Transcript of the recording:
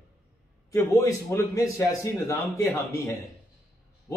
कि वो इस मुल्क में सियासी निज़ाम के हामी हैं। वो।